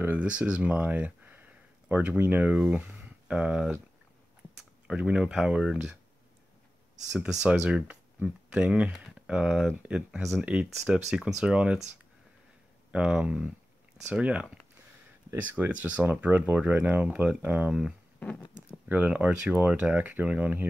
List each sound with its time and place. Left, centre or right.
0.2 s speech: right
4.8 s speech: right
7.1 s speech: right
10.8 s speech: centre
12.9 s speech: right
15.4 s speech: right